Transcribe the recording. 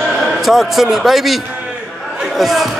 Talk to me, baby.